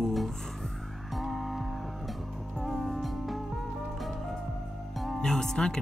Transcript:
No, it's not gonna.